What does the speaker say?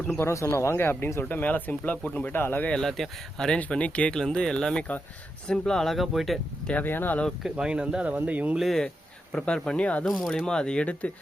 கூட்டின்னு போகிறோம்னு சொன்னோம். வாங்க அப்படின்னு சொல்லிட்டு மேலே சிம்பிளாக கூட்டின்னு போயிட்டு அழகாக எல்லாத்தையும் அரேஞ்ச் பண்ணி கேக்லேருந்து எல்லாமே சிம்பிளாக அழகாக போயிட்டு தேவையான அளவுக்கு வாங்கிட்டு வந்து அதை வந்து இவங்களே ப்ரிப்பேர் பண்ணி அது மூலிமா அதை எடுத்து.